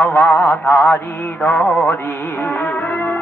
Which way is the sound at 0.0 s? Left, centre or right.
Left.